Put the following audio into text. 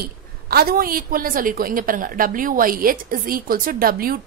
அதுவும் ஈக்குவல்னு சொல்லியிருக்கோம். இங்க பாருங்க, WYH is equals to W.